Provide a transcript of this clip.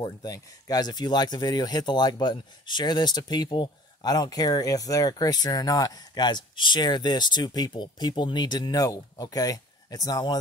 Important thing. Guys, if you like the video, hit the like button. Share this to people. I don't care if they're a Christian or not. Guys, share this to people. People need to know, okay? It's not one of